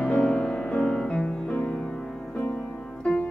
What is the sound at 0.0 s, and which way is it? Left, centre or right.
Music, centre.